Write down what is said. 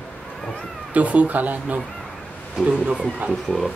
Do full color, no. Do no full color. Do full.